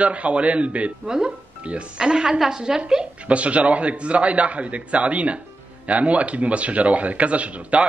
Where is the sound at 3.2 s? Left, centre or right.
Right.